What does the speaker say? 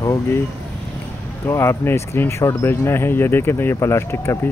होगी तो आपने स्क्रीनशॉट भेजना है। ये देखें तो ये प्लास्टिक का पीस।